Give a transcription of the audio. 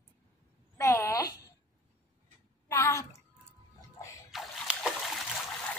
Bẻ. Đạp.